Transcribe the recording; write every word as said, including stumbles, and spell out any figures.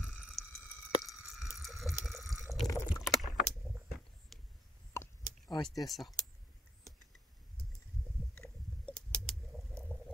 آهسته ساخت.